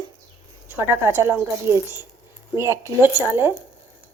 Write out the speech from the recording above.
6টা কাঁচা লঙ্কা দিয়েছি। আমি 1 কিলো চালে।